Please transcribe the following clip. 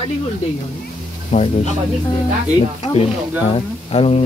Bali whole day yun? Marcos. 8 Ha? Anong